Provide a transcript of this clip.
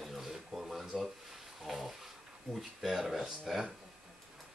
Az önkormányzat úgy tervezte,